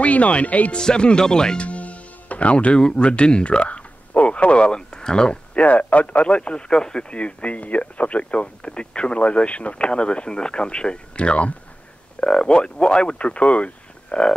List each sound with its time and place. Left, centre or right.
0.0 s speech: left
0.7 s speech: left
1.6 s music: left
2.8 s speech: left
5.6 s speech: left
6.2 s speech: left
12.2 s speech: left
13.2 s speech: left